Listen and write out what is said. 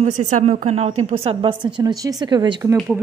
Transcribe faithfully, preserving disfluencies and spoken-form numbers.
Vocês sabem, meu canal tem postado bastante notícia, que eu vejo que o meu público